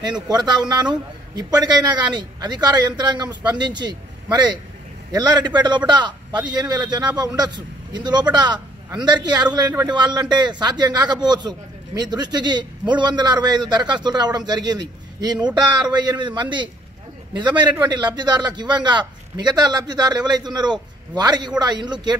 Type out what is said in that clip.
నేను కోరుతా ఉన్నాను. ఇప్పటికైనా కానీ అధికార యంత్రాంగం స్పందించి మరి ఎల్లారెడ్డిపేట లోపల 15,000 జనాభా ఉండొచ్చు. ఇందులోపట అందరికీ అర్హులైనటువంటి వాళ్ళంటే సాధ్యం కాకపోవచ్చు. మీ దృష్టికి 365 దరఖాస్తులు రావడం జరిగింది. ఈ 168 మంది నిజమైనటువంటి లబ్ధిదారులకు ఇవ్వంగా మిగతా లబ్ధిదారులు ఎవరైతున్నారో వారికి కూడా ఇండ్లు.